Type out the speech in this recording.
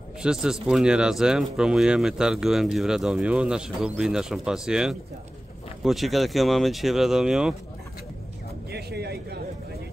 Wszyscy wspólnie razem promujemy targ gołębi w Radomiu, nasze hobby i naszą pasję. Kłocika takiego mamy dzisiaj w Radomiu.